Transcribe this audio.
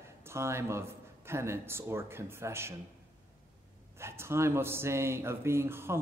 time of penance or confession, that time of saying, of being humble.